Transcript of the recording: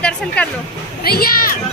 दर्शन कर लो भैया।